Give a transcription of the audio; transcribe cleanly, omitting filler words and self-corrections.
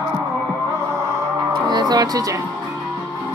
Zobaczycie.